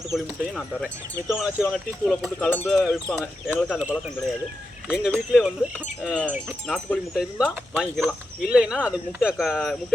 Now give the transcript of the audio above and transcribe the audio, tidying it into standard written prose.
நாட்டுக்கோழி முட்டையும் நான் தர்றேன். மித்தவங்க என்ன செய்வாங்க, டீ தூளை போட்டு கலந்து விற்பாங்க. எங்களுக்கு அந்த பழக்கம் கிடையாது. எங்கள் வீட்டிலே வந்து நாட்டுக்கோழி முட்டை இருந்தால் வாங்கிக்கலாம், இல்லைன்னா அது முட்டை.